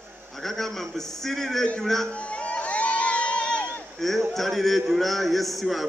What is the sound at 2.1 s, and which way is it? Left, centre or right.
Crowd, left.